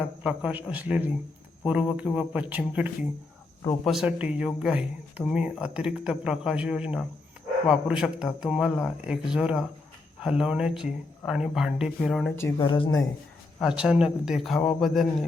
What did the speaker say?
प्रकाश असलेली पूर्व किंवा पश्चिम खिडकी रोपासाठी योग्य आहे. तुम्ही अतिरिक्त प्रकाश योजना वापरू शकता. तुम्हाला एक्झोरा हलवण्याची आणि भांडी फिरवण्याची गरज नाही. अचानक देखावा बदलणे.